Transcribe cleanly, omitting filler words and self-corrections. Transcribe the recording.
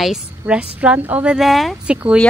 Nice restaurant over there. Si Kuya.